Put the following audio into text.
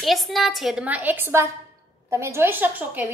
એસના છેદમાં x bar. તમે જોઈ શકશો કે.